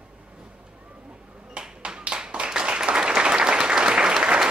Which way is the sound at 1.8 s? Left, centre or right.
Right.